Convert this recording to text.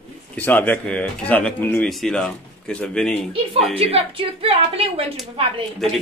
Qui sont avec nous ici, là, qui sont venus. Il faut, tu peux appeler ou bien tu ne peux pas appeler. De.